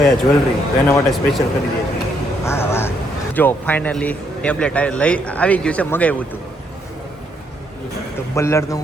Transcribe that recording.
Jewellery, તો એના માટે સ્પેશિયલ કરી દે છે. વાહ વાહ. જો ફાઇનલી ટેબ્લેટ લઈ આવી ગયું છે, મગાવ્યું હતું. તો બલ્લરનું.